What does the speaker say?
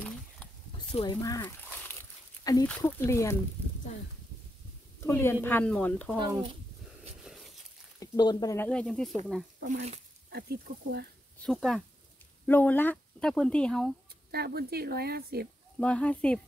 สวยมาก อันนี้ทุเรียน จ้ะ ทุเรียนพันธุ์หมอนทอง โดนไปเลยนะเอ้ยจังที่สุกนะ ประมาณอาทิตย์กว่า สุกอะโลละ ถ้าพื้นที่เฮา จ้า พื้นที่ 150 150